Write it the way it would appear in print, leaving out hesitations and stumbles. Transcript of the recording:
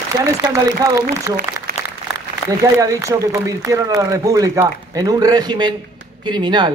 Se han escandalizado mucho de que haya dicho que convirtieron a la República en un régimen criminal.